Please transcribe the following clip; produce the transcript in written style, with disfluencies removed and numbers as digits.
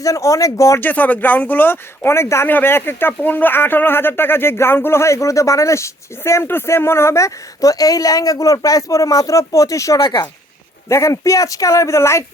অনেক গর্জেস হবে, গ্রাউন্ডগুলো অনেক দামি হবে। এক একটা 15-18 হাজার টাকা যে গ্রাউন্ডগুলো হয়, এগুলোতে বানালে same to same মনে হবে। তো এই লেহেঙ্গাগুলোর প্রাইস পড়বে মাত্র 2500 টাকা। দেখেন, পেঁয়াজ কালার ভিতর লাইট।